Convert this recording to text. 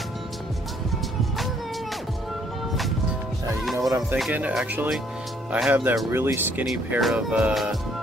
You know what I'm thinking, actually? I have that really skinny pair of